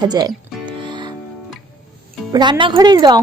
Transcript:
যায়। রান্নাঘরের রং।